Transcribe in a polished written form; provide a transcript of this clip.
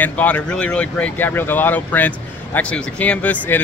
And bought a really, really great Gabriel Dell'Otto print. Actually, it was a canvas. It